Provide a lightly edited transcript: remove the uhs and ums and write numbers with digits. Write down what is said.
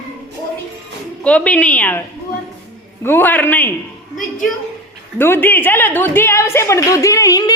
કોબી નહીં આવે. ગુવાર નહીં. દૂધી. ચાલો, દૂધી આવશે, પણ દૂધીને હિન્દી.